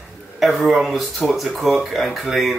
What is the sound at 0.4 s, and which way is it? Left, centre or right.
Speech, centre.